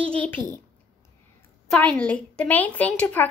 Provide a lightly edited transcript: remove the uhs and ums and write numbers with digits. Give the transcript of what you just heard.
Finally, the main thing to